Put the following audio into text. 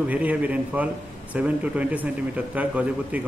Very heavy rainfall 7 to 20 centimetre तक गजपति,